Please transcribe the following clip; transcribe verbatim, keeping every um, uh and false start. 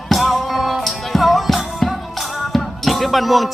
นี่คือบ้านม่วง。